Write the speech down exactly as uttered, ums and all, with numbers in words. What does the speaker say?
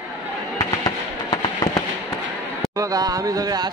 बघा, आम्ही सगळे.